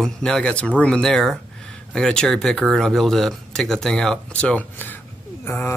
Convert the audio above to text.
Now I got some room in there. I got a cherry picker and I'll be able to take that thing out. So.